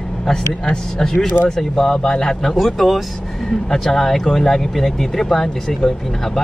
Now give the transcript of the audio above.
As usual, sa'yo bababa lahat ng utos. At saka ikaw yung laging pinagtitripan kasi ikaw yung pinakabata.